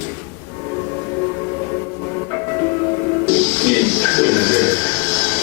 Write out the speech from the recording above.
하고 있는데.